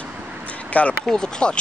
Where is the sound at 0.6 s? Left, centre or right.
Left.